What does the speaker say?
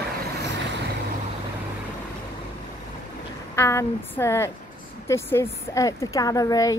And this is the gallery.